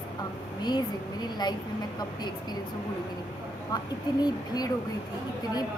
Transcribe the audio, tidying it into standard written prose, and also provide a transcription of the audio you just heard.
Amazing. मेरी life में मैं कभी एक्सपीरियंस भूलूंगी नहीं। वहाँ इतनी भीड़ हो गई थी, इतनी।